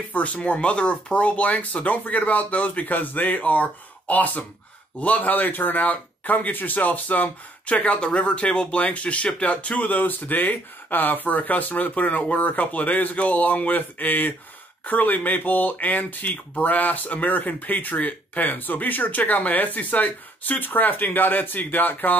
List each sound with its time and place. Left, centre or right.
0.1 s speech: left